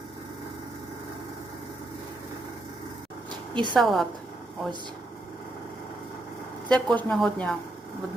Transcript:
І салат. Ось. Це кожного дня.